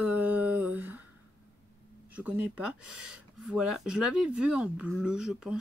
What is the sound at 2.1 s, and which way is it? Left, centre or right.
Speech, centre.